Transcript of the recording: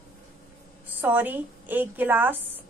Sorry, एक गिलास।